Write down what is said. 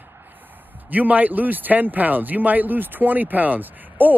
You might lose 10 pounds. You might lose 20 pounds.